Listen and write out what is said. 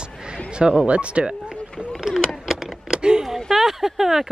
So let's do it.